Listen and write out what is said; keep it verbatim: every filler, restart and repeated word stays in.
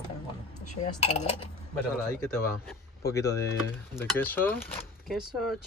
Bueno, Això ja està, ¿no? Hala, ahí que te va. Un poquito de, de queso. Queso.